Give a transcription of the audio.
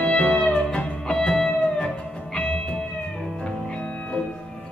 (no speech)